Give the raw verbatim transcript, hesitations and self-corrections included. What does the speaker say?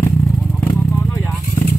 Kono ya.